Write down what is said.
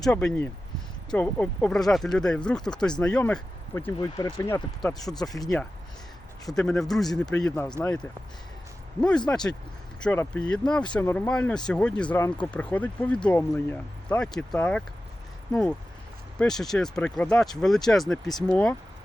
Чого би ні? Чого ображати людей? Вдруг то хтось з знайомих, потім будуть перепиняти, питати, що це за фігня, що ти мене в друзі не приєднав, знаєте. Ну і значить, вчора приєднав, все нормально. Сьогодні зранку приходить повідомлення. Так і так. Ну, пише через перекладач величезне письмо.